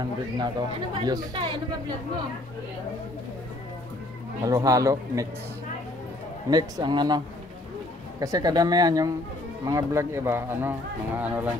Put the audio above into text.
100 na ako. Views. Ano ba tayo? Ano ba vlog mo? Halo-halo, mix. Mix ang ano. Kasi kadamihan yung mga vlog iba, ano, mga ano lang.